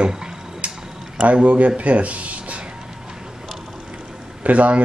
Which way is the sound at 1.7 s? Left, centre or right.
Right.